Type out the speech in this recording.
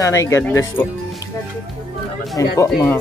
Nanay, God bless po. Ayan po mga